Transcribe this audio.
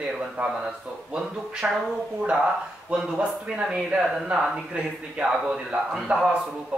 ಇರುವಂತಹ ಮನಸ್ಸು ಒಂದು ಕ್ಷಣವೂ ಕೂಡ ಒಂದು ವಸ್ತುವಿನ ಮೇಲೆ ಅದನ್ನ ನಿಗ್ರಹಿಸಲಿಕ್ಕೆ ಆಗೋದಿಲ್ಲ. ಅಂತಹ ಸ್ವರೂಪ.